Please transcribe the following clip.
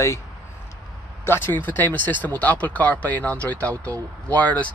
That's your infotainment system with Apple CarPlay and Android Auto wireless.